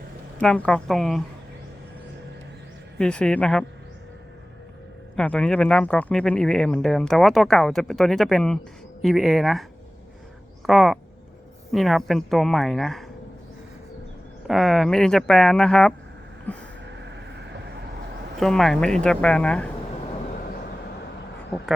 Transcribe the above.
ด้ามก๊อกตรง BC นะครับ ตัวนี้จะเป็นด้ามก๊อกนี่เป็น EVA เหมือนเดิม แต่ว่าตัวเก่าจะตัวนี้จะเป็น EVA นะ ก็ นี่นะครับเป็นตัวใหม่นะMade in Japan นะครับ ตัวใหม่ Made in Japan นะ โฟกั